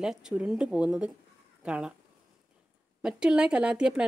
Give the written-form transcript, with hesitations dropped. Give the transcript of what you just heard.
ചുരുണ്ടു പോകുന്നത് കാണാം. മറ്റുള്ള കലാത്തിയ പ്ലാന്റ്.